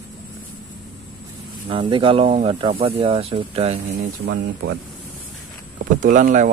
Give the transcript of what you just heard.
Nanti kalau nggak dapat ya sudah, ini cuman buat kebetulan lewat.